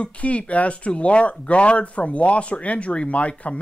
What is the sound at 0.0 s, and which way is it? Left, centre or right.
Speech, left.